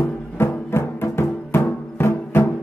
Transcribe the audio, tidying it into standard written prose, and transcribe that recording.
(no speech)